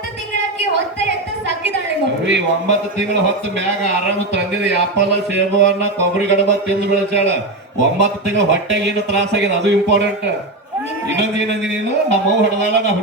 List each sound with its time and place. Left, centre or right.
2.2 s speech: right
4.3 s speech: right